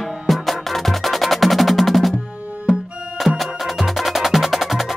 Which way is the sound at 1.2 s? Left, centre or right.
Centre.